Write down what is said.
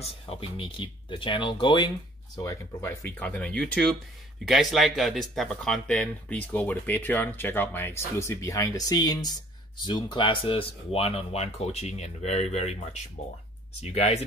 Helping me keep the channel going so I can provide free content on YouTube. If you guys like this type of content, please go over to Patreon, check out my exclusive behind the scenes, Zoom classes, one-on-one coaching, and very, very much more. See you guys in